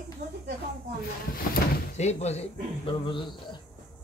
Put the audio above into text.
Sí, pues sí, pero pues.